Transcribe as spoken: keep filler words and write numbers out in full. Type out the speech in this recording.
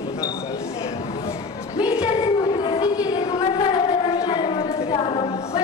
Mister Food si chiede come fare per mangiare in modo sano.